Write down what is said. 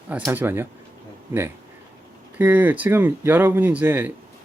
아, 잠시만요. 네. 지금 여러분이 이제